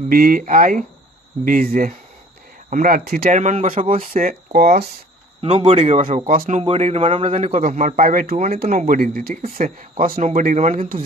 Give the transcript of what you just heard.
BI BJ। আমরা থিটার মান বসাবো হচ্ছে কস 90 ডিগ্রি বসাবো। কস 90 ডিগ্রি মান আমরা জানি কত, মানে pi by two মানে তো 90 ডিগ্রি, ঠিক আছে? কস 90 ডিগ্রি মান কিন্তু।